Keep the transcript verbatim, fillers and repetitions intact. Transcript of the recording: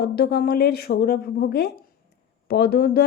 পদ্মকমলের সৌরভ ভোগে পদোদয়।